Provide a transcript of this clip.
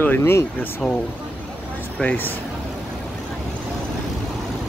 Really neat, this whole space.